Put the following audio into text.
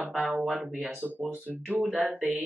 About what we are supposed to do that day.